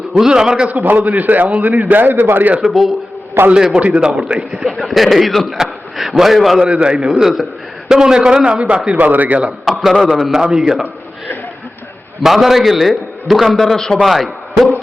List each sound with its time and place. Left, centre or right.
0.2 s a man's voice: centre
0.9 s a man's voice: right
2.6 s a man's voice: centre
3.4 s a man's voice: right
3.8 s a man's voice: right
4.6 s a man's voice: centre
6.8 s a man's voice: right
7.2 s a man's voice: centre
8.5 s a man's voice: right
9.6 s a man's voice: centre
12.2 s a man's voice: centre
14.0 s a man's voice: centre